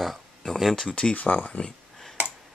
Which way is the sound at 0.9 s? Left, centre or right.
Left.